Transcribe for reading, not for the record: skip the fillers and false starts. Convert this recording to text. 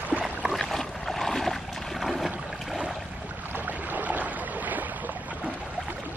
(no speech)